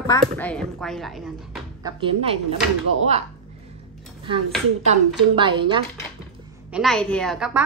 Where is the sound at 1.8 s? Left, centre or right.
Centre.